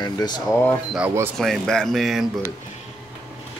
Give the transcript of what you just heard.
Turn this off. I was playing Batman, but